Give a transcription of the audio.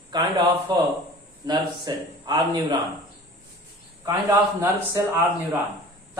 Kind of nerve cell or neuron, kind of nerve cell or neuron.